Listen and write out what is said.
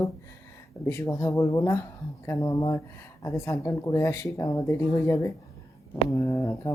বেশি কথা বলবো না, কেন আমার আগে স্নান টান করে আসি, কেননা দেরি হয়ে যাবে। কারণ।